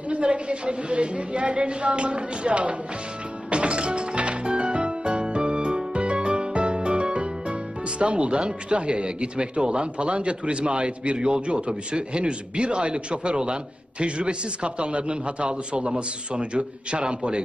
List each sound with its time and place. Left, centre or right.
0.1 s speech: right
3.4 s music: right
8.0 s speech: right